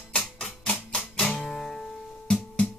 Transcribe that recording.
(no speech)